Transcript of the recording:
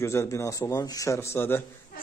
Gözəl binası olan Şərifzadə.